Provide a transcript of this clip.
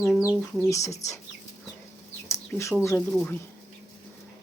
Минув місяць. Пішов вже другий.